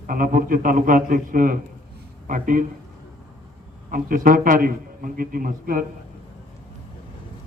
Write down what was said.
खालापूरचे तालुका अध्यक्ष पाटील, आमचे सहकारी मंगेशजी मस्कर.